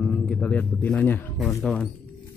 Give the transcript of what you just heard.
Kita lihat betinanya kawan-kawan.